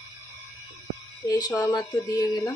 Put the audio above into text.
এই সবেমাত্র দিয়ে গেলাম।